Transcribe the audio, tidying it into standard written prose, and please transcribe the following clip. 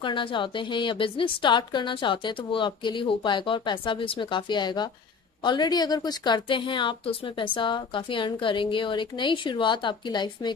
करना चाहते हैं या बिजनेस स्टार्ट करना चाहते हैं तो वो आपके लिए हो पाएगा और पैसा भी उसमें काफ़ी आएगा। ऑलरेडी अगर कुछ करते हैं आप तो उसमें पैसा काफ़ी अर्न करेंगे और एक नई शुरुआत आपकी लाइफ में।